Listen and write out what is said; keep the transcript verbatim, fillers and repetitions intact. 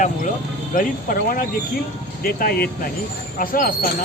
त्यामुळं गळीत परवाना देखील देता येत नाही. असं असताना.